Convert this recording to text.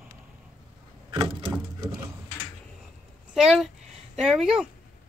There we go.